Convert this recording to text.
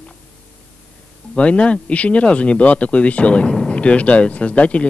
Война еще ни разу не была такой веселой, утверждают создатели.